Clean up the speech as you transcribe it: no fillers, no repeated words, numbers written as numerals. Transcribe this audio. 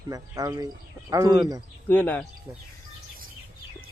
না, আমিও না। তুই না। না।